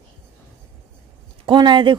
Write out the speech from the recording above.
कौन आया देखो।